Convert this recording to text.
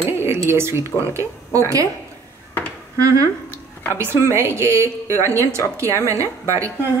ये लिए sweet corn के। ओके। अब इसमें मैं ये अनियन चॉप किया है मैंने बारीक।